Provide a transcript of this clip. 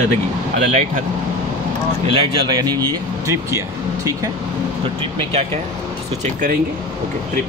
देखिए अगर लाइट है, ये लाइट जल रहा है, यानी ये ट्रिप किया है, ठीक है। तो ट्रिप में क्या क्या है इसको चेक करेंगे। Okay, trip.